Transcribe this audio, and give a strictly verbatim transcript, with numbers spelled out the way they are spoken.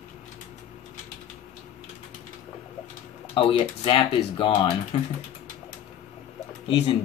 Oh yeah, Zap is gone. He's in.